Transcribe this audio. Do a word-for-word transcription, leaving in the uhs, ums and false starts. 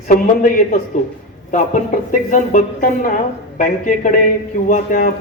संबंध येत असतो. तर आपण प्रत्येकजण बघताना बँकेकडे किंवा त्या.